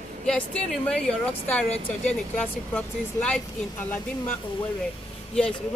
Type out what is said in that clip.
Yes, still remain your rockstar director, Jenny Classic Properties, live in Aladinma, Owerri. Yes,